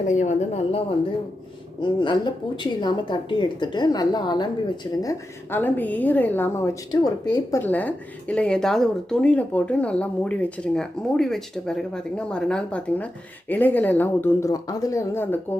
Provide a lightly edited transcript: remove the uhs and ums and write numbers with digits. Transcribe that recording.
இலையை வந்து நல்லா வந்து நல்ல பூச்சி இல்லாமல் தட்டி எடுத்துகிட்டு நல்லா அலம்பி வச்சுருங்க. அலம்பி ஈரம் இல்லாமல் வச்சுட்டு ஒரு பேப்பரில் இல்லை ஏதாவது ஒரு துணியில் போட்டு நல்லா மூடி வச்சுருங்க. மூடி வச்சுட்ட பிறகு பார்த்திங்கன்னா மறுநாள் பார்த்திங்கன்னா இலைகள் எல்லாம் உதிர்ந்துடும். அதுலேருந்து அந்த